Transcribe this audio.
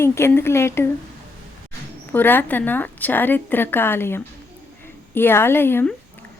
ఇంకెందుకు లేటు? పురాతన చారిత్రక ఆలయం. ఈ ఆలయం